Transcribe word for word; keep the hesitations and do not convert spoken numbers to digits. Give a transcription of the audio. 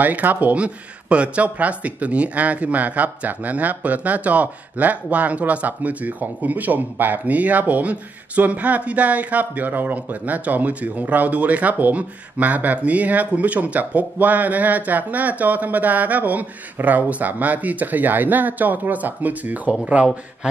ครับผมเปิดเจ้าพลาสติกตัวนี้อ้าขึ้นมาครับจากนั้นฮะเปิดหน้าจอและวางโทรศัพท์มือถือของคุณผู้ชมแบบนี้ครับผมส่วนภาพที่ได้ครับเดี๋ยวเราลองเปิดหน้าจอมือถือของเราดูเลยครับผมมาแบบนี้ฮะคุณผู้ชมจะพบว่านะฮะจากหน้าจอธรรมดาครับผมเราสามารถที่จะขยายหน้าจอโทรศัพท์มือถือของเราให